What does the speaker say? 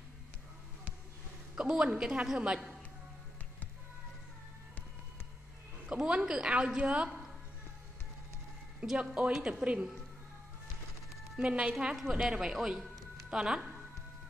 ក្បួនគេថាធ្វើម៉េចក្បួនគឺឲ្យយកអុយទៅព្រីមមានន័យថាធ្វើ derivative អុយតោះណាត់។